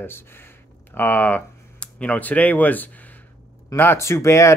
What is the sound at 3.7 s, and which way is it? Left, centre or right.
Speech, left.